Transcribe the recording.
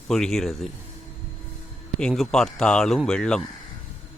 பொழிகிறது. எங்கு பார்த்தாலும் வெள்ளம்.